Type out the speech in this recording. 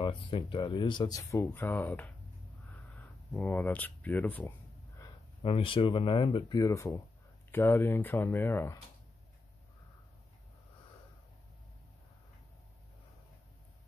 I think that is. That's full card. Oh, that's beautiful. Only silver name, but beautiful. Guardian Chimera.